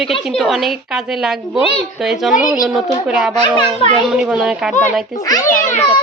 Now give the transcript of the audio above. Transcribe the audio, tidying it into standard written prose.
কিন্তু অনেক কাজে লাগবো, তো এই জন্য হলো নতুন করে আবারও জন্ম নিবন্ধনের কার্ড বানাইতেছি, কারণ।